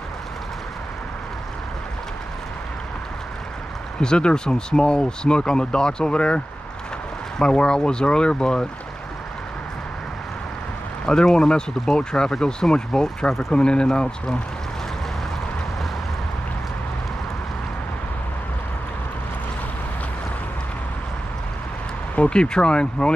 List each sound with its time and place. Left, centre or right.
4.0 s speech: left
11.3 s speech: centre
22.3 s speech: left